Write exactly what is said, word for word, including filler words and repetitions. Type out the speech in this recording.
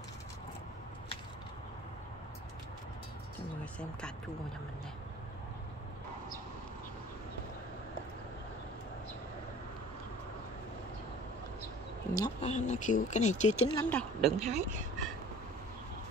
Cho mọi người xem cà chua nhà mình nè. Nhóc nó, nó kêu cái này chưa chín lắm đâu, đừng hái.